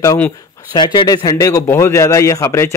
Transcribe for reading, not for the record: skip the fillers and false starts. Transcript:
हूँ। Saturday Sunday को बहुत ज़्यादा ये खबरें।